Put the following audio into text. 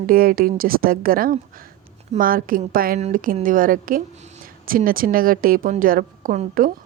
28 inches దగ్గర marking పైనుండి కింది వరకు చిన్న చిన్నగా టేపును జరుపుకుంటూ.